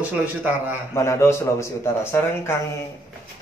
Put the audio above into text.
Sulawesi Utara. Manado, Sulawesi Utara. Sareng Kang.